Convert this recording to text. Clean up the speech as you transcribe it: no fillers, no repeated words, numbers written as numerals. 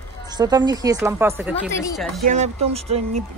Что там у них есть, лампасы какие блестящие. Дело в том, что не,